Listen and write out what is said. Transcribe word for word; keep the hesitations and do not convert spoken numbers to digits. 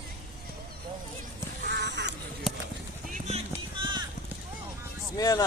Смена.